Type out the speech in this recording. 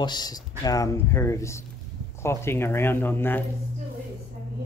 Horse hooves clotting around on that. It still is.